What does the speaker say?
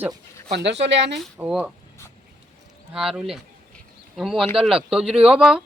1500 લેવા નહીં? ઓવો. સારું લે, હું અંદર લખતો જ રહ્યો ભાવ.